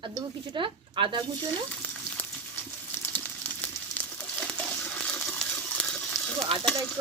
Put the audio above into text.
আর দেবো কিছুটা আদা কুচোনো। আদাটা একটু।